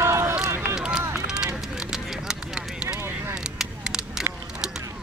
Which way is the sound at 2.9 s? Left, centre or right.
Right.